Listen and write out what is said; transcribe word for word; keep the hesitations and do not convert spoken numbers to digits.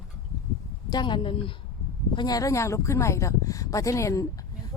จ้างอันนั้น พ่อใหญ่แล้วยางลบขึ้นมาอีกแล้วปาเทเนน